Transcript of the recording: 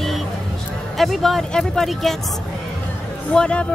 Everybody gets whatever.